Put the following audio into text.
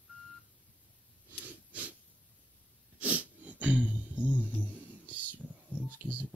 Все, русский язык.